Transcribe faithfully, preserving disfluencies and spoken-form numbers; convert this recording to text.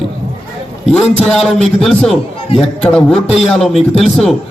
ఏం చేయాలో మీకు తెలుసు, ఎక్కడ ఓటేయాలో మీకు తెలుసు.